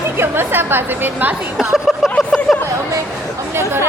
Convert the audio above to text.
કે મસાબા છે બેન માસી. અમને ઘરે.